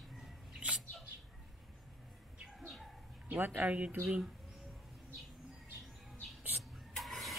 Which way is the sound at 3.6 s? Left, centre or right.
Right.